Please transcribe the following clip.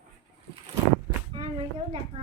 আমাকেও দেখো।